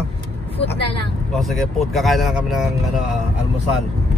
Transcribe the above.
Food na lang. O sige, food. Kakain na lang kami ng almusal.